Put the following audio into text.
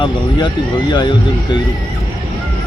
આ ભવ્યાતિ ભવ્ય આયોજન કર્યું.